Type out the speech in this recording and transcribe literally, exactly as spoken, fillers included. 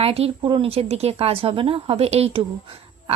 নাইটির পুরো নিচের দিকে কাজ হবে না, হবে এইটুকু।